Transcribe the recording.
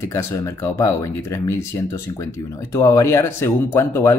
Este caso de Mercado Pago, 23.151. Esto va a variar según cuánto valga.